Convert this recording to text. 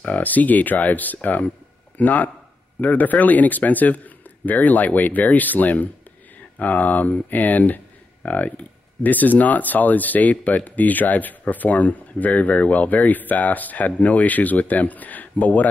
Seagate drives. They're fairly inexpensive, very lightweight, very slim, and this is not solid state, but these drives perform very, very well, very fast, had no issues with them. But what